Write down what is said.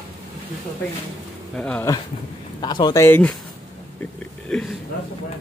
Heeh. Tak syuting.